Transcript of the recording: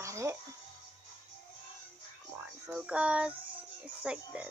At it. Come on, focus. It's like this.